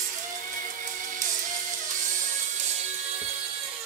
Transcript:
(no speech)